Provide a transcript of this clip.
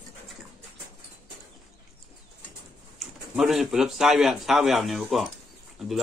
ꯃꯔꯨꯁꯦ ꯄꯨꯂꯞ ꯆꯥꯕ ꯌꯥꯕꯅꯦꯕꯀꯣ꯫ ꯑꯗꯨꯗ।